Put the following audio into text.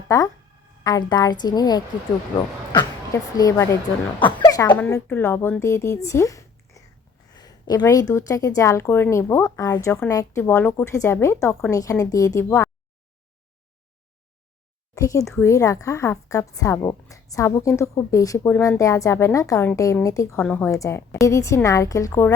আর দারচিনির একটি টুকরো, এটা ফ্লেভারের জন্য। সামান্য একটু লবণ দিয়ে দিচ্ছি। এবার এই দুধটাকে জাল করে নিব, আর যখন একটি বলক উঠে যাবে তখন এখানে দিয়ে দিব থেকে ধুয়ে রাখা হাফ কাপ সাবু। সাবু কিন্তু খুব বেশি পরিমাণ দেওয়া যাবে না, কারণ এটা এমনিতেই ঘন হয়ে যায়। দিয়ে দিচ্ছি নারকেল কোড়া।